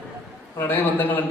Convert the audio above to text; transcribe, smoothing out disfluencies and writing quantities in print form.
പ്രണയബന്ധങ്ങളുണ്ട്.